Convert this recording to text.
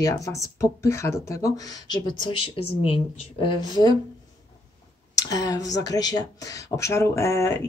Was popycha do tego, żeby coś zmienić w zakresie obszaru.